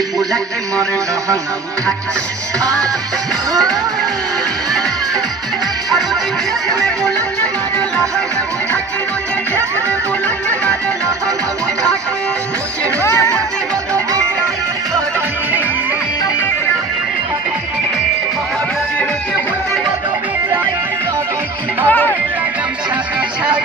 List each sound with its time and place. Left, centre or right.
21.8 s music: left